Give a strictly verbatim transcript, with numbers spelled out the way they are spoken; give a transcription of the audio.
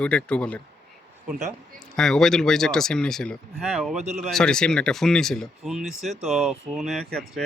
ওইটা একটু বলেন। কোনটা? হ্যাঁ, ওবায়দুল ভাই যে একটা সিম নিয়েছিল। হ্যাঁ, ওবায়দুল ভাই। সরি, সিম না, একটা ফোন নিয়েছিল। ফোন নিচ্ছে, তো ফোনের ক্ষেত্রে।